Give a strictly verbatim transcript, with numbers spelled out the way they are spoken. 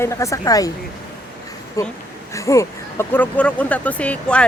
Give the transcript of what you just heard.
Nakasakay. Pagkurog-kurog unta to si Kuan.